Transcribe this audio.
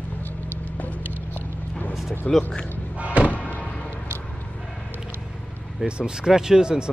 Let's take a look. There's some scratches and some